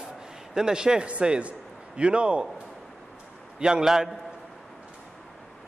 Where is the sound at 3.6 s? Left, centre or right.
Centre.